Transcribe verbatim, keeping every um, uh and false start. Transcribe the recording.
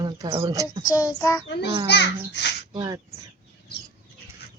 Ang tawag dyan? Ah, what?